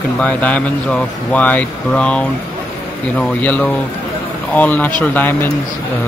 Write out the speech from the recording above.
Can buy diamonds of white, brown, yellow, all natural diamonds.